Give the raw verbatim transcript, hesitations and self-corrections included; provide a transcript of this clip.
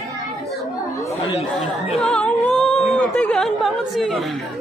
Ya Allah, tegaan banget sih.